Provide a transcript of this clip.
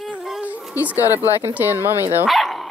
He's got a black and tan mummy though.